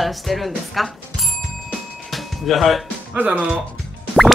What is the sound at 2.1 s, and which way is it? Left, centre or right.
Music, centre.